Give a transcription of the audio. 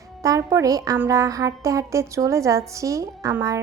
তারপরে আমরা হাঁটতে হাঁটতে চলে যাচ্ছি আমার।